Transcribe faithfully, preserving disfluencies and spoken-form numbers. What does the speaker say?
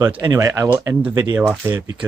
But anyway, I will end the video off here because